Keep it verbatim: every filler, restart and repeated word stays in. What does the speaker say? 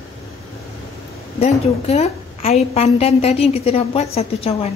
Dan juga air pandan tadi yang kita dah buat satu cawan.